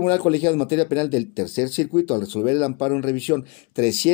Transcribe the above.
Tribunal Colegiado en materia penal del Tercer Circuito, al resolver el amparo en revisión 300.